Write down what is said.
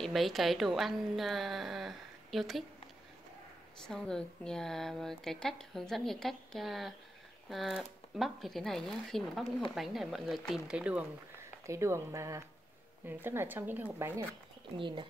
Mấy cái đồ ăn yêu thích. Xong rồi cái cách hướng dẫn, cái cách bóc thì thế này nhá. Khi mà bóc những hộp bánh này, mọi người tìm cái đường mà tức là trong những cái hộp bánh này, nhìn này.